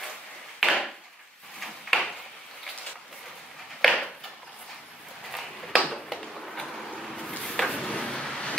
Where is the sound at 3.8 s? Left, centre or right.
Centre.